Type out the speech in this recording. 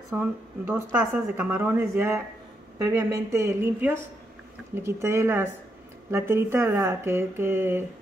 Son 2 tazas de camarones ya previamente limpios. Le quité la tirita la que